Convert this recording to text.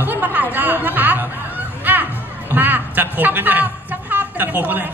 ขึ้นมาถ่ายรูปนะคะ อ่ะ มา จัดผมกันใหญ่ ช่างภาพ จัดผมกันเลย